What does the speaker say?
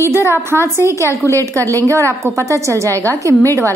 इधर आप हाथ से ही कैलकुलेट कर लेंगे और आपको पता चल जाएगा कि मिड वाला।